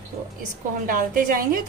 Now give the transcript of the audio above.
तो इसको हम डालते जाएंगे।